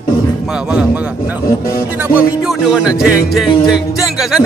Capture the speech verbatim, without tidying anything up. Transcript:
Marah, marah, marah. Nak, kita nak buat video dia orang nak jeng, jeng, jeng, jeng kat sana.